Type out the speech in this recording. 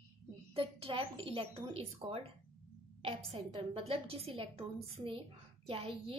The trapped electron is called F center, मतलब जिस electrons ने क्या है ये।